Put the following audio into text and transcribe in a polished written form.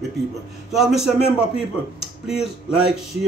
Mi people. So as mi seh, memba people, please like, share.